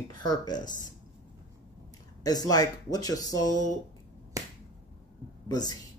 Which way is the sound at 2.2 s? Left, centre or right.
Centre.